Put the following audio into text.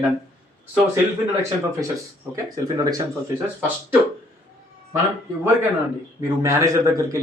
So self introduction for freshers. Okay, self introduction for freshers. First మనం ఎవరికైనా అండి, మీరు మేనేజర్ దగ్గరికి.